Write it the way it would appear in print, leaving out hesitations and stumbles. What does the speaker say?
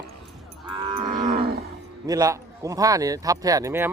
นี่ละกุมภานี่ทับแท้นี่แม่